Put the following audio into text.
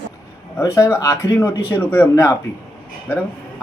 હવે સાહેબ, આખરી નોટિસ એ લોકોએ અમને આપી, બરાબર.